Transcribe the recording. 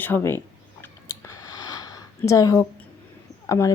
হবে। যাই হোক, আমার।